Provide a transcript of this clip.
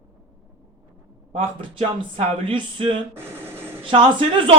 Bak Bırçam seviliyorsun. Şansını zor.